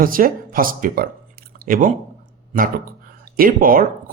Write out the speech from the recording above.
হচ্ছে first paper এবং নাটক। এরপর।